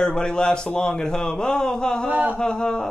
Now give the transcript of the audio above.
Everybody laughs along at home. Oh, ha, ha, ha, ha.